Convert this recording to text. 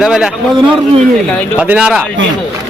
എന്താ വില? 16. 16?